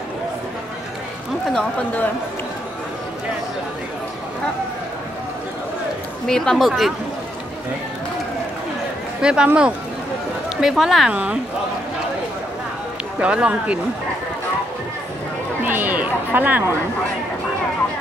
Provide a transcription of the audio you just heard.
ถนนคนเดิน มีปลาหมึกอีก มีปลาหมึก มีฝรั่ง เดี๋ยวลองกิน นี่ฝรั่ง